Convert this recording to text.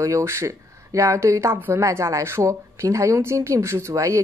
优势。然而，对于大部分卖家来说，平台佣金并不是阻碍业。